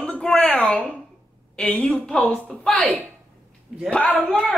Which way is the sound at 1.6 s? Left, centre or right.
Left.